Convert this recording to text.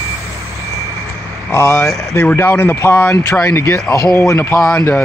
They were down in the pond trying to get a hole in the pond to